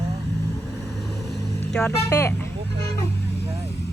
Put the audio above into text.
จอดลูกเป้